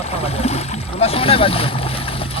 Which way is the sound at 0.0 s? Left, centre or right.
Centre.